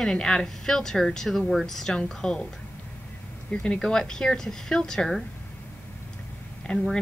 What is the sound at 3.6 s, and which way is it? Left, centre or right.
A woman's voice, centre.